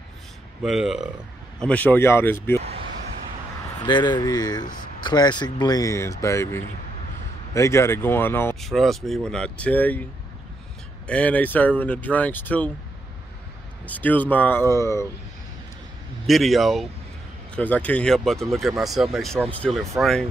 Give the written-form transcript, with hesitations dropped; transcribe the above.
But I'm gonna show y'all this building. There it is. Classic Blendz, baby. They got it going on. Trust me when I tell you. And they serving the drinks too. Excuse my video, because I can't help but to look at myself, make sure I'm still in frame.